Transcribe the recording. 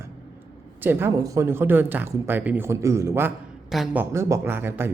จะเห็นภาพของคนหนึ่งเขาเดินจากคุณไปไปมีคนอื่น หรือว่าการบอกเลิกบอกลากันไป